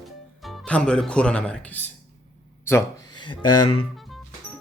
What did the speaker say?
Tam böyle korona merkezi. So.